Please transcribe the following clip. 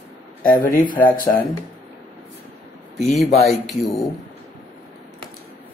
Every fraction P by Q.